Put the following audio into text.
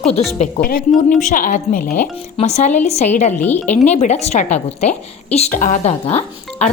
ಕುದಿಸ್ಬೇಕು. 2-3 ನಿಮಿಷ ಆದಮೇಲೆ ಮಸಾಲೆಲಿ ಸೈಡಲ್ಲಿ ಎಣ್ಣೆ ಬಿಡೋಕ್ಕೆ ಸ್ಟಾರ್ಟ್ ಆಗುತ್ತೆ. ಇಷ್ಟು ಆದಾಗ.